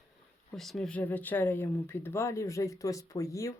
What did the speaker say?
Ось ми вже вечеряємо у підвалі, вже й хтось поїв.